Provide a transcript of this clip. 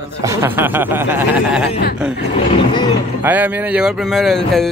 Ay, miren, llegó el primer,